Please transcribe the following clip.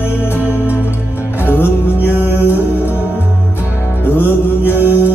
Tưởng nhớ, tưởng nhớ.